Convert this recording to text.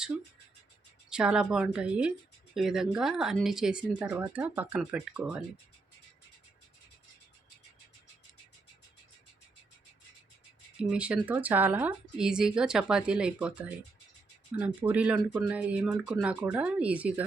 చాలా బాగుంటాయి. ఈ విధంగా అన్నీ చేసిన తర్వాత పక్కన పెట్టుకోవాలి. ఈ మిషన్తో చాలా ఈజీగా చపాతీలు అయిపోతాయి. మనం పూరీలు వండుకున్నా ఏమనుకున్నా కూడా ఈజీగా.